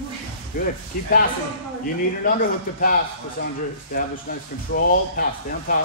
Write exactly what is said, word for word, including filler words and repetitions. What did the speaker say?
Good. Keep passing. You need an underhook to pass, Cassandra. Establish nice control. Pass down top.